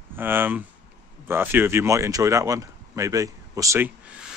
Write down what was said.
But a few of you might enjoy that one, maybe. We'll see.